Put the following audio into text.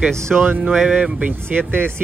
Que son 9:27,